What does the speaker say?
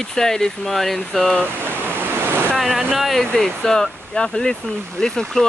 Side this morning, so kind of noisy, so you have to listen close.